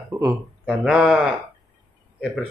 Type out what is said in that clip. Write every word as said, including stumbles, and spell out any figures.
Mm. Karena